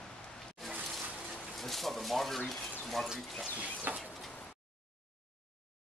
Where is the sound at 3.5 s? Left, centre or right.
Right.